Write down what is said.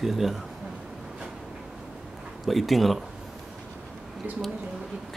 Yeah. But eating or not? This morning she never eat.